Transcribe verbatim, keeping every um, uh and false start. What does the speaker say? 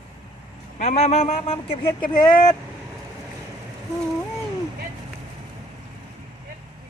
มามามามามาเก็บเห็ดเก็บเห็ด โอ้ย